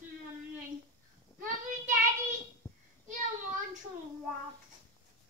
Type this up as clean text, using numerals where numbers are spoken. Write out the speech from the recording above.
Mommy, Daddy, you want to walk.